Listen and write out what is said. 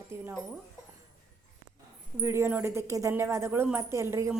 ನಾವು. ವಿಡಿಯೋ ನೋಡಿದ್ದಕ್ಕೆ ಧನ್ಯವಾದಗಳು ಮತ್ತು ಎಲ್ರಿಗೂ.